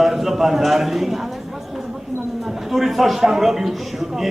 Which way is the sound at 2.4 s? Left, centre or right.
Centre.